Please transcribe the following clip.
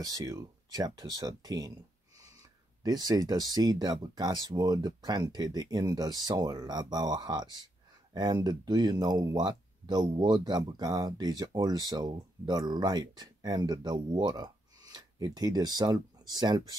Matthew chapter 13. This is the seed of God's word planted in the soil of our hearts. And do you know what? The word of God is also the light and the water. It is self.